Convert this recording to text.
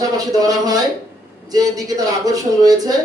পাশাপাশি ধরা হয় যে দিকে তার আকর্ষণ রয়েছে।